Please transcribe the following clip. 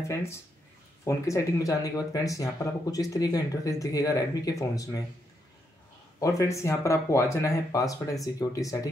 Friends phone की setting में जाने के बाद फ्रेंड्स यहाँ पर आपको कुछ इस तरीके का इंटरफेस दिखेगा Redmi के फ़ोन्स में। और फ्रेंड्स यहाँ पर आपको आ जाना है password and security setting.